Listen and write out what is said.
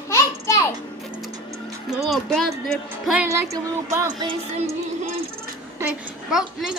Little brother playing like a little bump and broke nigga.